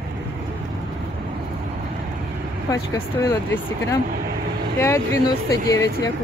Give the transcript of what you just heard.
Пачка стоила 200 грамм 5,99. Я